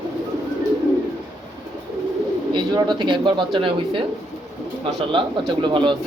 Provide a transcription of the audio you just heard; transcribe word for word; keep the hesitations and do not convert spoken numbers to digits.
এই জোড়াটা থেকে একবার বাচ্চা নেওয়া হয়েছে, মাশাআল্লাহ বাচ্চাগুলো ভালো আছে।